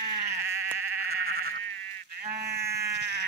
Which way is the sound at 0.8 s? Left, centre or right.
Right.